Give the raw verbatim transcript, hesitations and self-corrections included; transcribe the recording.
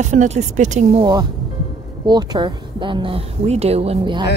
Definitely spitting more water than uh, we do when we have.